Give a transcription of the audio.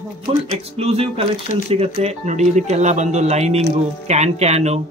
Full exclusive collection ಸಿಗುತ್ತೆ ನೋಡಿ. ಇದಕ್ಕೆಲ್ಲ ಬಂದು lining, can.